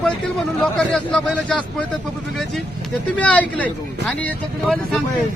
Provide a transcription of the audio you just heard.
पळतील म्हणून लोक रेसला बैल जास्त पळतात पप्पू पिंगळ्याची, ते तुम्ही ऐकलंय आणि छकडीवाले सांगते.